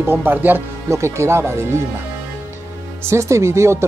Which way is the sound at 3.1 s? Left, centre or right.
Right.